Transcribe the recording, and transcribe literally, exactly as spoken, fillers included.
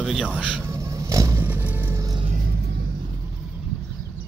Garage.